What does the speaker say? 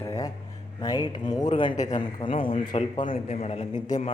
Night 3 ಗಂಟೆ ತನಕನೂ ಒಂದು ಸ್ವಲ್ಪನೂ ನಿದ್ದೆ ಮಾಡಲ್ಲ. ನಿದ್ದೆ.